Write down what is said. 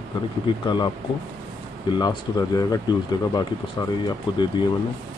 करें, क्योंकि कल आपको ये लास्ट रह जाएगा ट्यूसडे का, बाकी तो सारे ही आपको दे दिए मैंने।